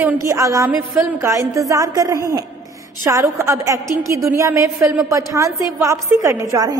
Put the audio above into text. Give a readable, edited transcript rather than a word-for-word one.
उनकी आगामी फिल्म का इंतजार कर रहे हैं। शाहरुख अब एक्टिंग की दुनिया में फिल्म पठान से वापसी करने जा रहे।